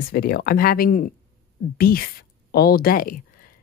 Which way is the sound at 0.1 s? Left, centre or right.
Left.